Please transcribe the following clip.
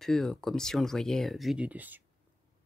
peu comme si on le voyait vu du dessus.